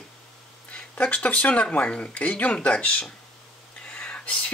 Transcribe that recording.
Так что все нормальненько. Идем дальше.